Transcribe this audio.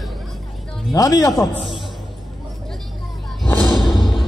波が立つ。